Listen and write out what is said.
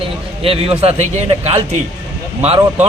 એ વ્યવસ્થા થઈ જાય. અને કાલથી મારો 3